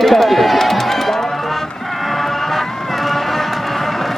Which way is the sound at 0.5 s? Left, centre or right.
Centre.